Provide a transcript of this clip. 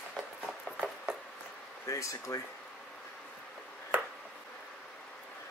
Basically.